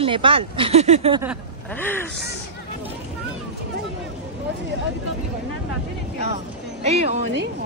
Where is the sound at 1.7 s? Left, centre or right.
Centre.